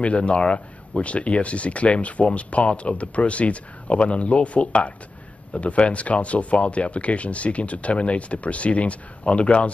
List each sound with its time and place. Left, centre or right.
0.0 s speech: left